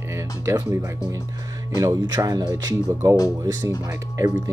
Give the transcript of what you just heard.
And definitely, like when, you know, you're trying to achieve a goal, it seems like everything.